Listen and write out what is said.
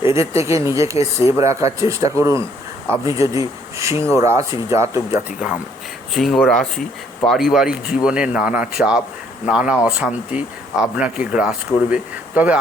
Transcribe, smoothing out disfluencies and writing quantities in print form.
এদের থেকে নিজেকে সেভ রাখার চেষ্টা করুন। আপনি যদি সিংহ রাশির জাতক জাতিকা হন, সিংহ রাশি পারিবারিক জীবনে নানা চাপ, নানা অশান্তি আপনাকে গ্রাস করবে। তবে।